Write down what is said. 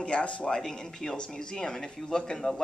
Gaslighting in Peale's Museum. And if you look in the